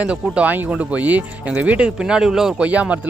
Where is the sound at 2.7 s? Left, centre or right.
Right.